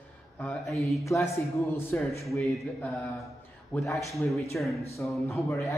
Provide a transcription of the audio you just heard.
a classic Google search would actually return. So nobody